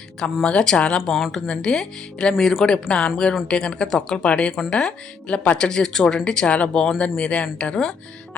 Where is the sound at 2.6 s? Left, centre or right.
Centre.